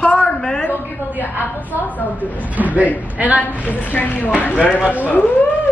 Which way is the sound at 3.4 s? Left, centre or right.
Left.